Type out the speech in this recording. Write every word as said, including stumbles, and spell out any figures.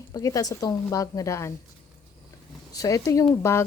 Pakita sa tong bag nga daan. So, ito yung bag.